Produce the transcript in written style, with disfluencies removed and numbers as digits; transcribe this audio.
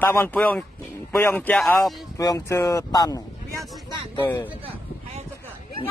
他们不用加啊，不用吃蛋。不要吃蛋。对。这个还要这个。